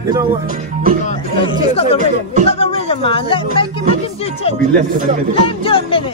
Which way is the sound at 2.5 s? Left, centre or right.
Centre.